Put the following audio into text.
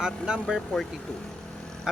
At number 42.